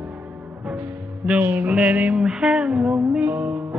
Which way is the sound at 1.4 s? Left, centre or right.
Right.